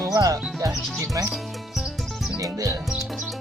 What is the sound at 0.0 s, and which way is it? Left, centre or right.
Music, right.